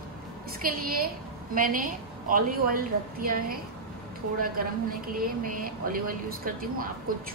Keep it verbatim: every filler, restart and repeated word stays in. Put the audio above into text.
इसके लिए मैंने ऑलिव ऑयल रख दिया है, थोड़ा गर्म होने के लिए मैं olive oil use करती हूँ। आपको।